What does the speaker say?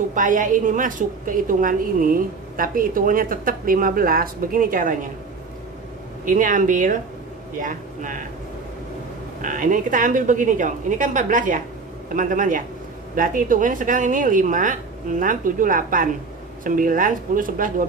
Supaya ini masuk ke hitungan ini, tapi hitungannya tetap 15, begini caranya. Ini ambil ya. Nah, ini kita ambil begini, Cong. Ini kan 14 ya, teman-teman ya. Berarti hitungannya sekarang ini 5, 6, 7, 8, 9, 10, 11, 12.